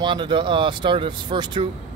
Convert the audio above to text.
Wanted to start his first two.